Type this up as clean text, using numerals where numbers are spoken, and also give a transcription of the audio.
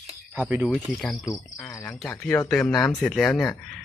พาไปดูวิธีการปลูกหลังจากที่เราเติมน้ำเสร็จแล้วเนี่ย